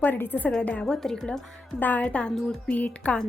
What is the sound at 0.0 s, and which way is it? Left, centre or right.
Speech, left.